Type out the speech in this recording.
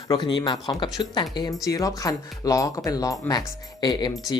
รถคันนี้มาพร้อมกับชุดแต่ง AMG รอบคัน ล้อก็เป็นล้อ Max AMG.